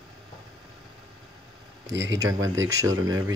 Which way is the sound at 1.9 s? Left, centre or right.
Right.